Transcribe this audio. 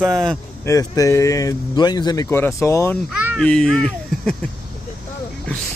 Dueños de mi corazón y... De todo.